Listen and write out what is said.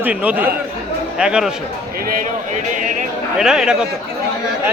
নদী 1100। এটা কত?